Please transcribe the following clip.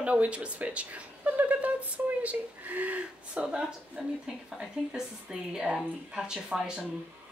Know which was which, but look at that sweetie. So that, let me think, I think this is the Pachyphytum.